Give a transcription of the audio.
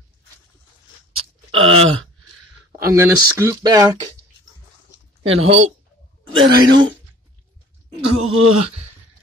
I'm gonna scoot back and hope that I don't go.